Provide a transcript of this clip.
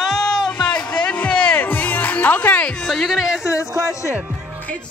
Oh my goodness. Okay, so you're gonna answer this question. It's